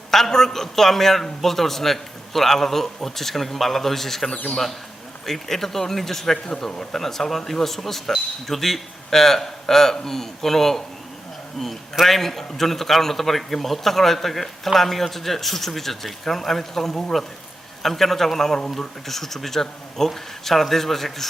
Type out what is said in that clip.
তারপরে তো আমি আর বলতে পারছি না তোর আলাদা হচ্ছিস কেন কিংবা আলাদা হয়েছিস কেন, কিংবা এটা তো নিজস্ব ব্যক্তিগত ব্যাপার, তাই না? Salman you R superstar. যদি কোনো ক্রাইম জনিত কারণ হতে পারে কিংবা হত্যা করা হয়ে থাকে, তাহলে আমি হচ্ছে যে সুষ্ঠু বিচার চাই, কারণ আমি তো তখন বগুড়াতে, আমি কেন চাবো না আমার বন্ধুর একটা সুষ্ঠু বিচার হোক, সারা দেশবাসী একটা।